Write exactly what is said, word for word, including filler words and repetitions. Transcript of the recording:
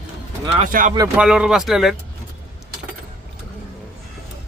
असे आपले फॉलोअर बसलेले आहेत.